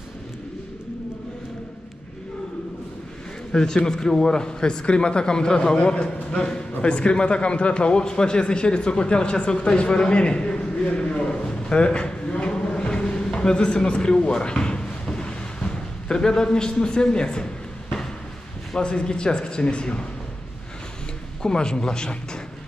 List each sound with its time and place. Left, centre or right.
3.5 s speech: centre
18.8 s speech: left
21.4 s speech: centre